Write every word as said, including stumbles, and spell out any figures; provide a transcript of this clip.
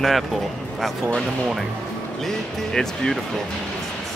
Airport at four in the morning. It's beautiful.